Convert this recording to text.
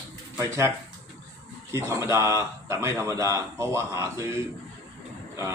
ไฟแช็ก ที่ธรรมดาแต่ไม่ธรรมดา เพราะว่าหาซื้อ